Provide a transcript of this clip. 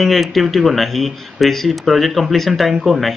Activity को नहीं, project completion time को नहीं।